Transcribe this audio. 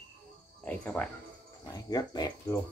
Đấy các bạn, máy rất đẹp luôn.